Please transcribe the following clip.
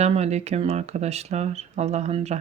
Selamünaleyküm arkadaşlar. Allah'ın